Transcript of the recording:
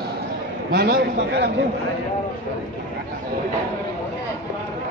Mana pakai langsung?